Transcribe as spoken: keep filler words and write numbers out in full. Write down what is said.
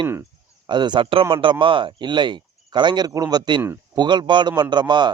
அது சட்டமன்றமா இல்லை கலைஞர் குடும்பத்தின் புகழ்பாடும் மன்றமா?